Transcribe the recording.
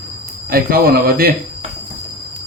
Ai kawana wade.